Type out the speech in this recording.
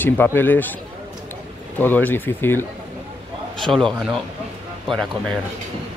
Sin papeles, todo es difícil, solo gano para comer.